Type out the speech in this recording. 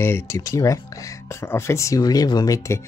Tout petit, ouais. En fait, si vous voulez, vous mettez.